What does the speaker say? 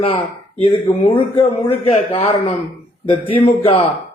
இதுக்கு முழுக்க முழுக்க காரணம் இந்த திமுக.